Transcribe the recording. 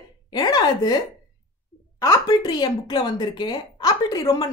என்னடா அது apple tree என் புக்கில் வந்திருக்கே, ஆப்பிள் ட்ரீ ரொம்ப